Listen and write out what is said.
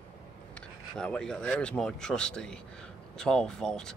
Now what you got there is my trusty 12 volt